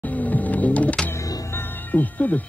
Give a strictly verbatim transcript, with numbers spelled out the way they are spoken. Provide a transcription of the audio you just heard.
Ustedes.